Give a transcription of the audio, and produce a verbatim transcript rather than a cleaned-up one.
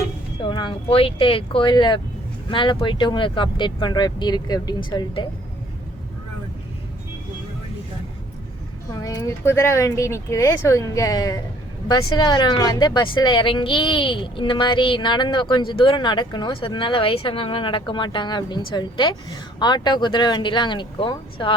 So நாங்கள் போயிட்டு கோயிலில் மேலே போயிட்டு உங்களுக்கு அப்டேட் பண்ணுறோம் எப்படி இருக்குது அப்படின்னு சொல்லிட்டு. இங்கே குதிரை வண்டி நிற்குது. ஸோ இங்கே பஸ்ஸில் வரவங்க வந்து பஸ்ஸில் இறங்கி இந்த மாதிரி நடந்து கொஞ்சம் தூரம் நடக்கணும். ஸோ அதனால வயசானவங்களாம் நடக்க மாட்டாங்க அப்படின்னு சொல்லிட்டு ஆட்டோ, குதிரை வண்டிலாம் அங்கே நிற்கும். ஸோ.